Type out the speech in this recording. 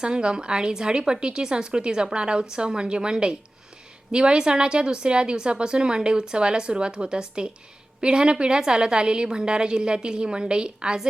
संगम आणि झाडीपट्टीची संस्कृती जपणारा उत्सव म्हणजे मंडई. दिवाळी सणाच्या दुसऱ्या दिवसापासून मंडई उत्सवाला सुरुवात होत असते. पिढ्यानपिढ्या चालत आलेली भंडारा जिल्ह्यातील ही मंडई आज.